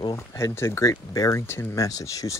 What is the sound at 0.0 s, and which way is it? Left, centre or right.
Speech, centre.